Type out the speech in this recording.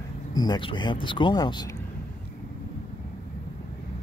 Next we have the schoolhouse.